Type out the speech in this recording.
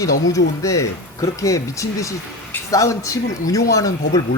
너무 좋은데 그렇게 미친 듯이 쌓은 칩을 운용하는 법을 몰라.